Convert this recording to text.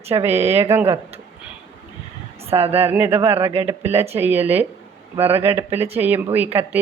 വേഗം കത്തും. സാധാരണ ഇത് വിറകടുപ്പിലാണ് ചെയ്യൽ. വിറകടുപ്പിൽ ചെയ്യുമ്പോൾ ഈ കത്തി.